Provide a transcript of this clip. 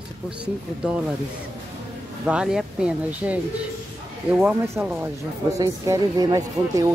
Por 5 dólares. Vale a pena, gente. Eu amo essa loja. Vocês querem ver mais conteúdo?